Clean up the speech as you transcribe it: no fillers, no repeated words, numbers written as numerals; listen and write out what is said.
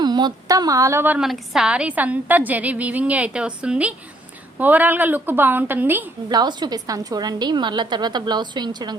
మొత్తం all over మనకి శారీస్ అంతా జరీ వీవింగ్ అయితే వస్తుంది. ఓవరాల్గా లుక్ బాగుంటుంది. బ్లౌజ్ చూపిస్తాను చూడండి, మళ్ళీ తర్వాత బ్లౌజ్ చూపించడం.